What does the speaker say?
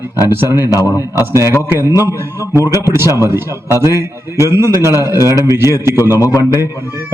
അനുസരണ ഉണ്ടാവണം. ആ സ്നേഹമൊക്കെ എന്നും മുറുകെ പിടിച്ചാൽ മതി. അത് എന്നും നിങ്ങളെ ഏടം വിജയം എത്തിക്കും. നമുക്ക് പണ്ട്